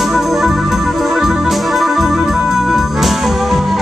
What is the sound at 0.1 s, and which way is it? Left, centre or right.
Organ, centre.